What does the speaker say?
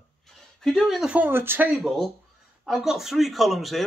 If you do it in the form of a table, I've got three columns here.